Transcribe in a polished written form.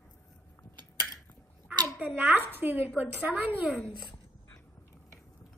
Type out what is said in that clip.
At the last, we will put some onions.